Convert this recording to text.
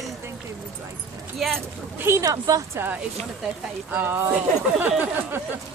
Think they would like that. Yeah, peanut butter is one of their favourites. Oh.